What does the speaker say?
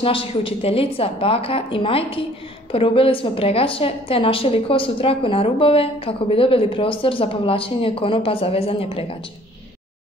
Naših učiteljica, baka i majki porubili smo pregače te našili kosu traku na rubove kako bi dobili prostor za povlačenje konopa za vezanje pregače.